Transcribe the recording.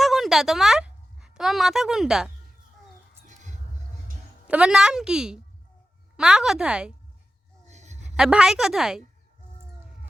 কোনটা তোমার? তোমার মাথা কোনটা? তোমার নাম কি? মা কোথায়? আর ভাই কোথায়?